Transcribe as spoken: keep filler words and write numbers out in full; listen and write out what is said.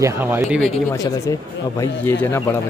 ये हमारी बेटी है माशाल्लाह से। और भाई ये जो है ना बड़ा।